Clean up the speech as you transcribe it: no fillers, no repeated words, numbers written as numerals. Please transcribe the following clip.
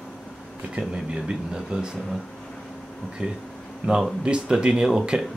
The cat may be a bit nervous. Okay. Now, this 13-year-old cat